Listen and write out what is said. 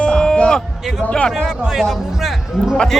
สุดยอด นะครับ เอกภูมินะ ปทุ